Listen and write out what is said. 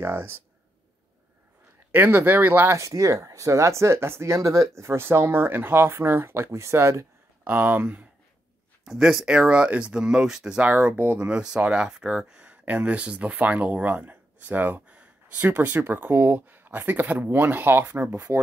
Guys. In the very last year. So that's it. That's the end of it for Selmer and Hofner. Like we said, this era is the most desirable, the most sought after, and this is the final run. So super, super cool. I think I've had one Hofner before.